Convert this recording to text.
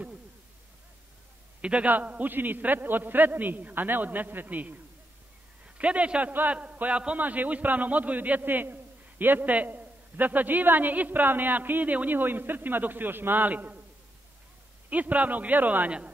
I da ga učini od sretnih, a ne od nesretnih. Sljedeća stvar koja pomaže u ispravnom odgoju djece jeste zasađivanje ispravne akide u njihovim srcima dok su još mali. Ispravnog vjerovanja.